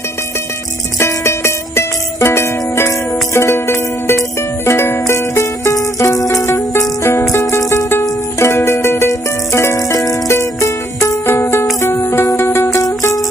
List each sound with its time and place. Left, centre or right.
0.9 s music: left
6.5 s music: left
11.2 s music: left
12.8 s music: left